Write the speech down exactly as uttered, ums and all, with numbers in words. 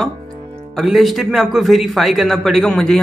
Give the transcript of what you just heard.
अगले स्टेप में आपको वेरीफाई करना पड़ेगा। मुझे।